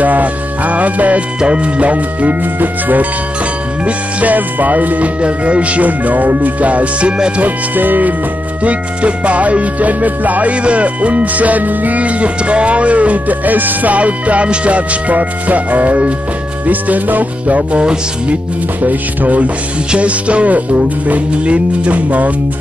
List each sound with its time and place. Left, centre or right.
0.0 s music: right
1.4 s speech: right
2.6 s speech: right
7.4 s speech: right
8.6 s speech: right
10.5 s speech: right
13.9 s speech: right